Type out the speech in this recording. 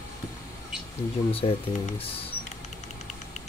Medium settings.